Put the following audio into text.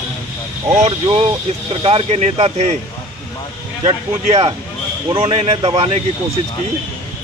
और जो इस प्रकार के नेता थे चटपूंजिया, उन्होंने इन्हें दबाने की कोशिश की।